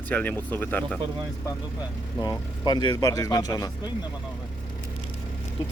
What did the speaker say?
Specjalnie mocno wytarta. No w porównaniu z Pandą tak. No, w Pandzie jest bardziej Ale Panda zmęczona. Wszystko inne ma nowe.